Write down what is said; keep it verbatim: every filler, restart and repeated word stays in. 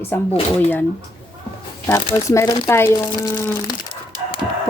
Isang buo yan. Tapos, meron tayong